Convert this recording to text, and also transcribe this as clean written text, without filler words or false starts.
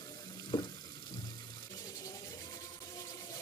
(no speech)